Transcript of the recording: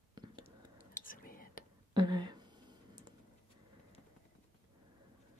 That's weird. I know.